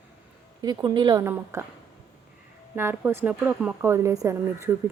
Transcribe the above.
ఇది కుండీలో ఉన్న మొక్క. నారు పోసినప్పుడు ఒక మొక్క వదిలేసాను, మీకు.